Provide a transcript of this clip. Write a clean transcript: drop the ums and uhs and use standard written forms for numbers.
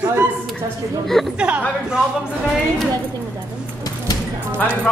Having problems, Elaine? You have a thing with Evan? Having